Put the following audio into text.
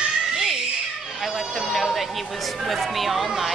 Me, I let them know that he was with me all night.